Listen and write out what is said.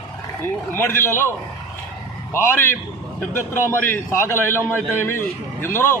ఉమ్మడి జిల్లాలో భారీ పెద్ద ఎత్తున మరి సాకలి ఐలమ్మ అయితేనేమి ఎందరో.